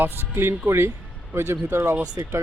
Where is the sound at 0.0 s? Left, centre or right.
Right.